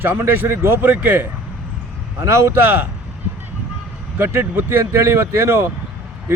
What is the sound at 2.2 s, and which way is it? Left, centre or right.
Speech, right.